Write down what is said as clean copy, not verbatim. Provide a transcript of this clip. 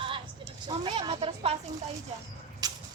Mamaya, matrespassing tayo dyan.